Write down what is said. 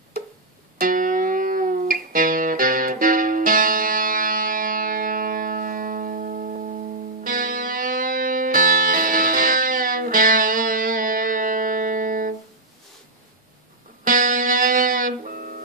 (no speech)